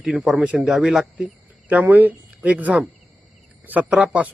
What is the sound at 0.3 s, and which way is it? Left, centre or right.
Speech, right.